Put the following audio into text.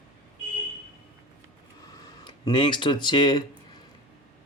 Next হচ্ছে।